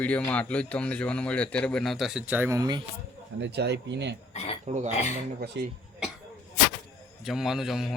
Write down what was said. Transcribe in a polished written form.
વિડીયોમાં આટલું જ તમને જોવાનું મળ્યું. અત્યારે બનાવતા છે ચાય મમ્મી, અને ચાય પીને થોડુંક આરામ કરીને પછી જમવાનું જમવું.